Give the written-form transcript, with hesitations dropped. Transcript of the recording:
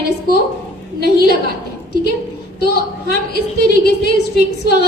को नहीं लगाते, ठीक है। तो हम इस तरीके से स्ट्रिंग्स।